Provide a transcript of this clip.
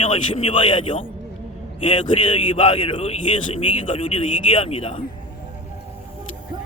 심리봐야죠. 예, 그래서 이 마귀를 예수님 이긴 것 우리도 이겨야 합니다.